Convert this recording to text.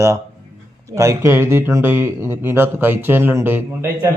കൈക്ക് എഴുതിയിട്ടുണ്ട്, ഇതിന്റെ അകത്ത് കൈച്ചേനിലുണ്ട്.